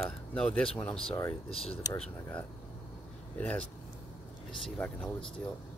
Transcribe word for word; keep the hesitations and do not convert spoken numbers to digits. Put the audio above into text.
No, this one, I'm sorry. This is the first one I got. It has, let's see if I can hold it still.